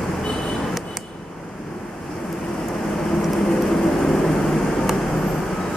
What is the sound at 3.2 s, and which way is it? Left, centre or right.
Vehicle, centre.